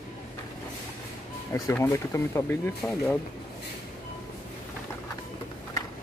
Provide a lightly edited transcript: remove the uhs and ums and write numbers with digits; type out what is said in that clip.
Esse Honda aqui também tá bem defalhado.